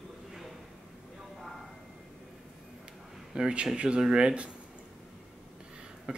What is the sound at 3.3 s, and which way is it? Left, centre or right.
Speech, right.